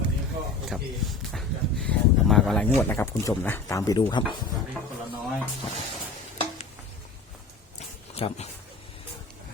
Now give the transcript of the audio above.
ครับ มาก็หลายงวดนะครับ คุณผู้ชมนะตามไปดูครับ คนละน้อย ครับ